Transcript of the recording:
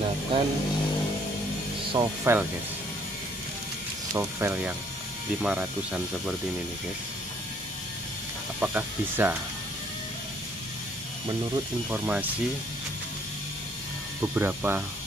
Menggunakan sovel guys, sovel yang 500-an seperti ini nih guys. Apakah bisa? Menurut informasi beberapa